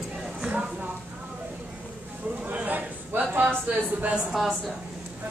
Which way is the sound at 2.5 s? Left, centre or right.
Right.